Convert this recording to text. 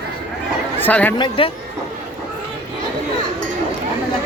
Sir, handmike they.